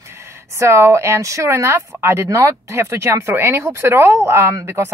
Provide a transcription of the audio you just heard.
So, and sure enough, I did not have to jump through any hoops at all, because